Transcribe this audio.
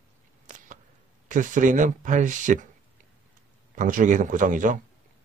Q3는 80. 방출계수는 고정이죠.